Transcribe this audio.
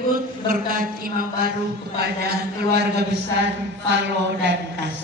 Berkat imam baru kepada keluarga besar Palo dan Kase.